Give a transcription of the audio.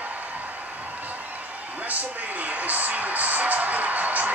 WrestleMania is seen in 68 countries.